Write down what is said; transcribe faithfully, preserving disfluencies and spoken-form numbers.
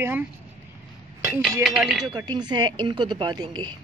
हम ये वाली जो कटिंग्स हैं इनको दबा देंगे।